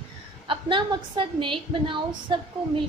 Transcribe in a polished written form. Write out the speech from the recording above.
अपना मकसद नेक बनाओ, सबको मिल।